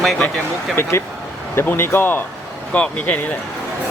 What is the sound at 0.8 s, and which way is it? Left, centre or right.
Speech, left.